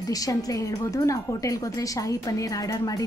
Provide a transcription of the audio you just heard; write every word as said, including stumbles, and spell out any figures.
Dish ಅಂತಲೇ ಹೇಳ್ಬೋದು. ನಾವು ಹೋಟೆಲ್ಗೆ ಹೋದರೆ ಶಾಹಿ ಪನ್ನೀರ್ ಆರ್ಡರ್ ಮಾಡಿ.